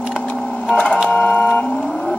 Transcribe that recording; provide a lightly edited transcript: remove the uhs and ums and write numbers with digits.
(no speech)